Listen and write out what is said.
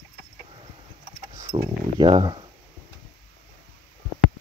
So yeah.